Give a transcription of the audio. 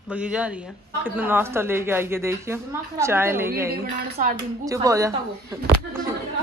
बगी जा रही है। कितना नाश्ता लेके आई है, देखिए, चाय लेके आई है। चुप हो जा।